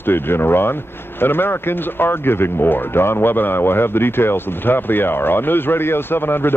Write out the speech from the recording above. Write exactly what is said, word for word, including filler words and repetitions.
In Iran, and Americans are giving more. Don Webb and I will have the details at the top of the hour on News Radio seven hundred.